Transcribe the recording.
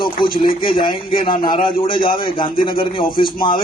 તો કુછ લેકે જાએંગે ના નારા જોડે જ આવે, ગાંધીનગરની ઓફિસમાં આવે.